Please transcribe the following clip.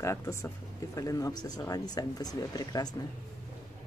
Кактусов и фаленопсисов. Они сами по себе прекрасны.